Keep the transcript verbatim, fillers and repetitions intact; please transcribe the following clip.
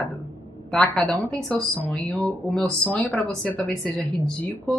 Tá? Cada um tem seu sonho. O meu sonho pra você talvez seja ridículo.